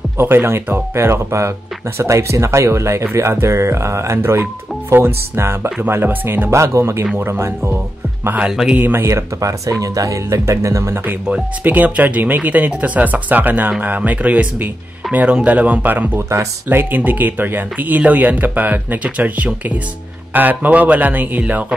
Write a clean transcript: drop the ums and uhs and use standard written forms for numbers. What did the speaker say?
Okay lang ito. Pero kapag nasa Type-C na kayo, like every other Android phones na lumalabas ngayon na bago, maging mura man o mahal, magiging mahirap to para sa inyo dahil dagdag na naman na cable. Speaking of charging, makikita niyo dito sa saksakan ng micro USB, merong dalawang parang butas. Light indicator yan. Iilaw yan kapag nagcha-charge yung case. At mawawala na yung ilaw.